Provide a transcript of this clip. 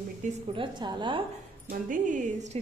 Middies కూడా చాలా మంది.